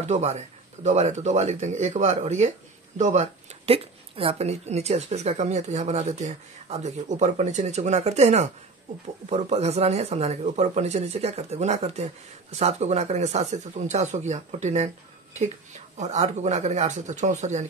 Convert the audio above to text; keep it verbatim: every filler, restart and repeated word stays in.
दो बार है तो दो बार है तो दो बार लिख देंगे, एक बार और ये दो बार, ठीक। यहाँ पे नीचे स्पेस का कमी है तो यहाँ बना देते हैं। आप देखिए ऊपर ऊपर नीचे नीचे गुना करते हैं ना, ऊपर ऊपर घसरा नहीं है समझाने के लिए, ऊपर ऊपर नीचे नीचे क्या करते हैं, गुना करते हैं। तो सात को गुना करेंगे सात से तो उनचास हो गया, फोर्टी नाइन, ठीक। और आठ को गुना करेंगे आठ से तो चौंसठ, यानी।